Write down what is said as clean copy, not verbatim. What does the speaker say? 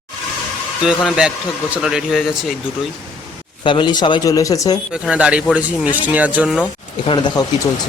তো এখানে ব্যাগ ঠ্যাগ গোছানো রেডি হয়ে গেছে, এই দুটোই ফ্যামিলি সবাই চলে এসেছে। এখানে দাঁড়িয়ে পড়েছি মিষ্টি নেওয়ার জন্য। এখানে দেখাও কি চলছে।